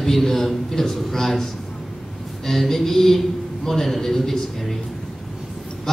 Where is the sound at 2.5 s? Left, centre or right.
Centre.